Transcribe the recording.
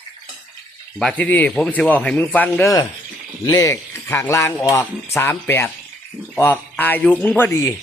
บัดที่นี่ผมสิเว้าให้มึงฟังเด้อ เลขข้างล่างออก 38 ออกอายุมึงพอดี